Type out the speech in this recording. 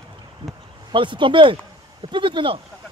Pas laisser tomber. Et plus vite maintenant.